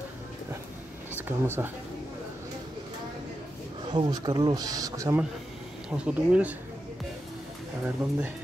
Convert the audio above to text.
Es que vamos a buscar los, ¿cómo se llaman? Los Hot Wheels. A ver dónde.